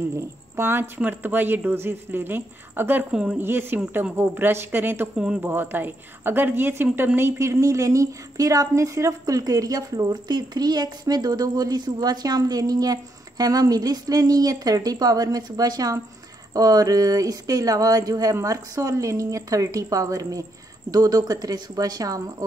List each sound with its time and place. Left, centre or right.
0.1 s speech: right
3.1 s speech: centre
3.3 s a woman's voice: right
5.1 s speech: centre
5.4 s a woman's voice: right
18.3 s speech: right